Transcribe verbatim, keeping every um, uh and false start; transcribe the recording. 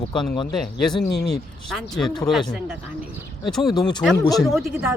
못 가는 건데 예수님이 예, 난 천국 갈 돌아가신. 생각 안 해요. 예, 천국이 너무 좋은 내가 뭐 곳인. 어디다.